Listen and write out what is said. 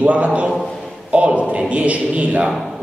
Individuato oltre 10.000.